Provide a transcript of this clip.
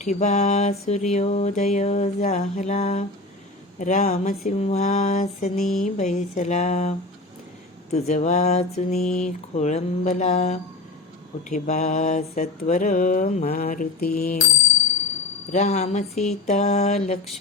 उठिबा सूर्योदय जाहला, राम सिंहासनी बैसला, तुझ वाचुनी खोळंबला, उठिबा सत्वर मारुती. राम सीता लक्ष्मण.